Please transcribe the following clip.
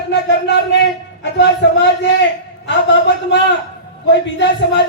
લગ્ન કરનારને અથવા સમાજે આ બાબતમાં કોઈ બીજા સમાજ.